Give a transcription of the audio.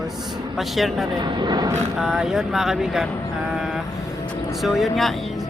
Pa-share na rin. Yun mga kaibigan. So yun nga.